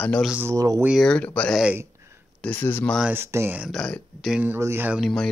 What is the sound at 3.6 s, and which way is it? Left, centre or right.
Speech, centre.